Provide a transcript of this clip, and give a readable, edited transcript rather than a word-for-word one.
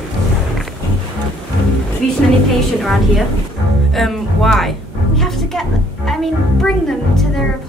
Have you seen any patient around here? Why? We have to get them, I mean, bring them to their